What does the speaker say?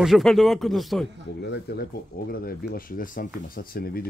Može valjda ovako da stoji. Pogledajte lepo, ograda je bila 60 santima, sad se ne vidi.